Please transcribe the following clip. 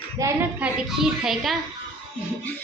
દાળ નથી ખાતી, ખીર ખાય કા?